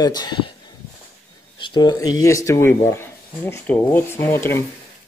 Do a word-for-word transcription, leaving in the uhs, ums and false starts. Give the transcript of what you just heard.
Что есть выбор. Ну что, вот смотрим.